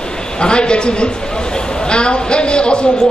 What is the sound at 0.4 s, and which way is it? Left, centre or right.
A man's voice, left.